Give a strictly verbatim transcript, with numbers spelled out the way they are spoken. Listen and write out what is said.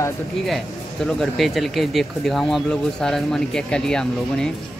तो ठीक है, चलो घर पे चल के देखो, दिखाऊँ आप लोगों को सारा सामान क्या क्या लिया हम लोगों ने।